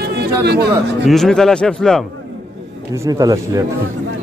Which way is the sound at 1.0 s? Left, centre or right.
Centre.